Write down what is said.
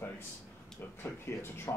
Face, but click here to try.